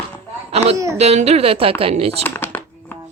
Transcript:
Ama döndür de tak anneciğim.